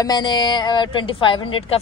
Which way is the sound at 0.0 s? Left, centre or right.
Centre.